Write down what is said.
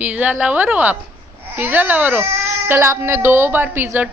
Pizza lover हो आप? Pizza lover हो? कल आपने 2 बार पिज़्ज़ा।